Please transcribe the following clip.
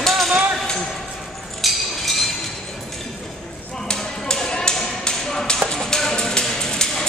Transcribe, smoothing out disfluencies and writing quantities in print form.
Come on, Mark!